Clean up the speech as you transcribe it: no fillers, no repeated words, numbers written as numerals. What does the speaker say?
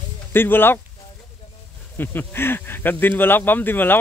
Tin Vlog. Kênh Tin Vlog, bấm Tin Vlog.